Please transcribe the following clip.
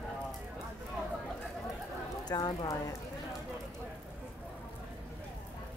Don Bryant.